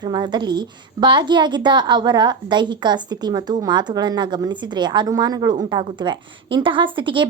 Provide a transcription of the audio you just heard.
ಕಾರ್ಯಕ್ರಮದಲ್ಲಿ ಭಾಗಿಯಾಗಿದ್ದ ಅವರ ದೈಹಿಕ ಸ್ಥಿತಿ ಮತ್ತು ಮಾತುಗಳನ್ನು ಗಮನಿಸಿದರೆ ಅನುಮಾನಗಳು ಉಂಟಾಗುತ್ತಿವೆ. ಇಂತಹ ಸ್ಥಿತಿಗೆ.